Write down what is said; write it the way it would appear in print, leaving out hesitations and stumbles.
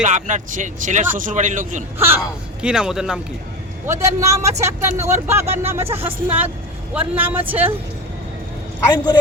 আপনার ছেলের শ্বশুর বাড়ির লোকজন? হ্যাঁ। কি নাম ওদের? নাম কি? ওদের নাম আছে একটা, ওর বাবার নাম আছে হাসনাত, ওর নাম আছে।